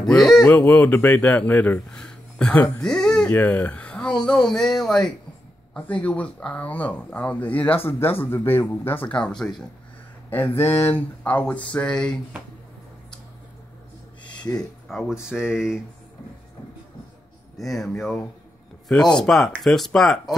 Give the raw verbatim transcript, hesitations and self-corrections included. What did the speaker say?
We'll, we'll, we'll debate that later. I did? Yeah. I don't know, man. Like, I think it was, I don't know. I don't. Yeah, that's a that's a debatable, that's a conversation. And then I would say, shit, I would say, damn, yo. oh. Fifth spot, fifth spot.